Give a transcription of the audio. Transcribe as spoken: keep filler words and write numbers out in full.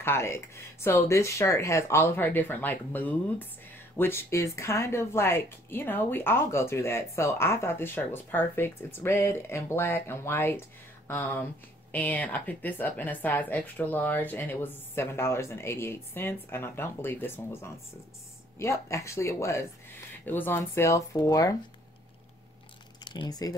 Psychotic. So this shirt has all of her different like moods, which is kind of like, you know, we all go through that. So I thought this shirt was perfect. It's red and black and white. Um, and I picked this up in a size extra large, and it was seven dollars and eighty-eight cents. And I don't believe this one was on. Yep, actually it was. It was on sale for, can you see that?